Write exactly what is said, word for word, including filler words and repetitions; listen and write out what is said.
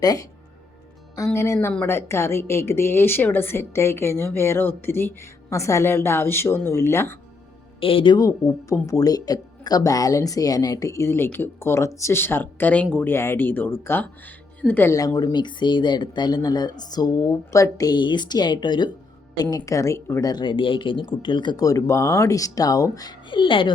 അങ്ങനെ നമ്മുടെ കറി ഏകദേശം ഇവിടെ സെറ്റായി കഴിഞ്ഞു. വേറെ ഒത്തിരി മസാലകളുടെ ആവശ്യമൊന്നുമില്ല. എരിവും ഉപ്പും പുളി ഒക്കെ ബാലൻസ് ചെയ്യാനായിട്ട് ഇതിലേക്ക് കുറച്ച് ശർക്കരയും കൂടി ആഡ് ചെയ്ത് കൊടുക്കുക. എന്നിട്ടെല്ലാം കൂടി മിക്സ് ചെയ്തെടുത്താൽ നല്ല സൂപ്പർ ടേസ്റ്റി ആയിട്ടൊരു തേങ്ങക്കറി ഇവിടെ റെഡിയായി കഴിഞ്ഞു. കുട്ടികൾക്കൊക്കെ ഒരുപാട് ഇഷ്ടമാവും. എല്ലാവരും.